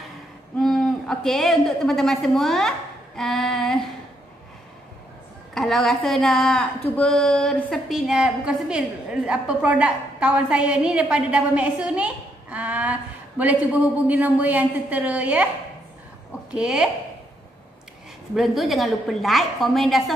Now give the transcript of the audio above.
Okey, untuk teman-teman semua, kalau rasa nak cuba resepi, bukan resepi, apa produk kawan saya ni daripada Double Maxu ni, boleh cuba hubungi nombor yang tertera ya. Okey. Sebelum tu jangan lupa like, komen dan